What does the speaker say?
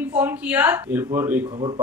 Inform किया। এরপর এই খবর।